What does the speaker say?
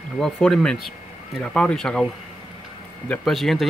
About 40 minutes. Y la paro y se acabó. Después el siguiente.